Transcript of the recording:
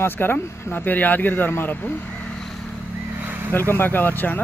నమస్కారం, నా పేరు Yadagiri Dharmarapu. Welcome back our channel.